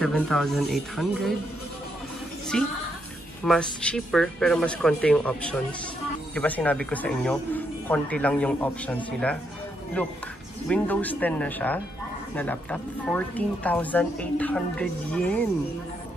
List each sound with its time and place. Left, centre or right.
0.0 s speech: centre
2.5 s speech: centre